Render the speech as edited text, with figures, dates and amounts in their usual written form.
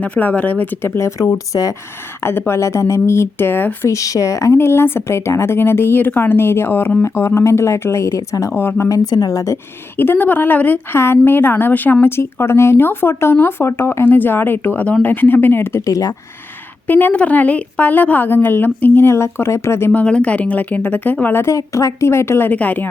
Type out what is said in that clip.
Flower, vegetable, fruits, അതുപോലെ തന്നെ meet, fish, അങ്ങനെ എല്ലാം സെപ്പറേറ്റ് ആണ്. അതിങ്ങനെ ഈ ഒരു കാണുന്ന ഏരിയ ഓർണമെന്റലായിട്ടുള്ള ഏരിയാസാണ് ഓർണമെൻറ്റ്സിനുള്ളത്. ഇതെന്ന് പറഞ്ഞാൽ അവർ ഹാൻഡ് മെയ്ഡാണ്. പക്ഷേ അമ്മച്ചി ഉടനെ no photo no photo എന്ന് ജാടയിട്ടു. അതുകൊണ്ട് തന്നെ ഞാൻ പിന്നെ എടുത്തിട്ടില്ല. പിന്നെയെന്ന് പറഞ്ഞാൽ പല ഭാഗങ്ങളിലും ഇങ്ങനെയുള്ള കുറേ പ്രതിമകളും കാര്യങ്ങളൊക്കെ ഉണ്ട്. അതൊക്കെ വളരെ അട്രാക്റ്റീവായിട്ടുള്ളൊരു കാര്യമാണ്.